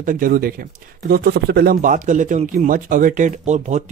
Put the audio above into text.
तक जरूर देखें। तो दोस्तों सबसे पहले हम बात कर लेते हैं उनकी मच अवेटेड और बहुत।